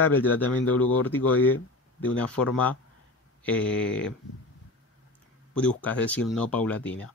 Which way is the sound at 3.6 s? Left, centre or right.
Left.